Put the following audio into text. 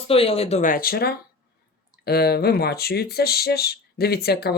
Стояли до вечора, вимачуються ще ж. Дивіться, яка